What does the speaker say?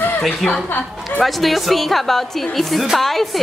Thank you. What do you think about it? It's spicy?